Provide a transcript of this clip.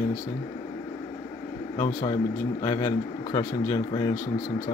Aniston. I'm sorry, but I've had a crush on Jennifer Aniston since I